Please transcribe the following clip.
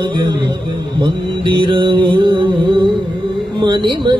ಮಂದಿರವು ಮನೆ.